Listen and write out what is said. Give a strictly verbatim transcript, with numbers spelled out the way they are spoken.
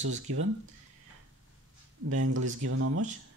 Is given. The angle is given how much?